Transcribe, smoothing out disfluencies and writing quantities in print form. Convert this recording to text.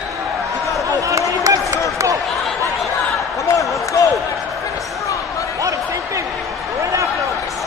You gotta go forward and circle. Come on, let's go. Bottom, same thing. Go right after him.